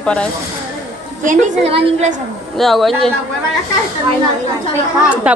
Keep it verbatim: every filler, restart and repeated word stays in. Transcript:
Para eso. ¿Quién dice de baño inglesa? La Wendy. La hueva ya casi termina. Está.